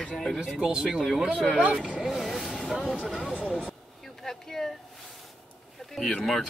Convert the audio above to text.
Kijk, dit is de Coolsingel, jongens. Joep, heb je... Hier de markt.